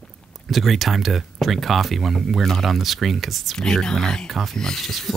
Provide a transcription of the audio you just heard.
It's a great time to drink coffee when we're not on the screen because it's weird when our coffee mugs just float.